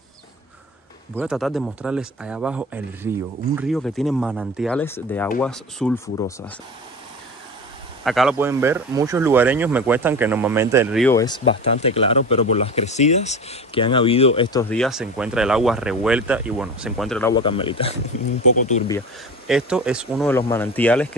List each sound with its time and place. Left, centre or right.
1.1 s speech: centre
8.0 s speech: centre
17.4 s speech: centre
18.9 s speech: centre